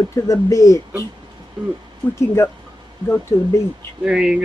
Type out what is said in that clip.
To the beach. We can go to the beach. There you go.